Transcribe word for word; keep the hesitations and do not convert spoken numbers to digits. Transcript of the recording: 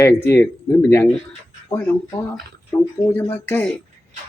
งที่มันเป็นหยังโอ้ยหลวงพ่อหลวงปู่จะมาใกล้